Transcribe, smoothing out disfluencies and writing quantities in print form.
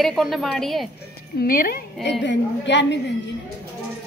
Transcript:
तेरे कौन ने मारी है? मेरे एक बहन, 11वीं बहन जी ने।